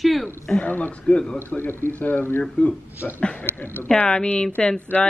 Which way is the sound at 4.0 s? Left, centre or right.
Left.